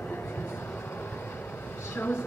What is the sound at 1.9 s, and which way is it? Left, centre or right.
Speech, left.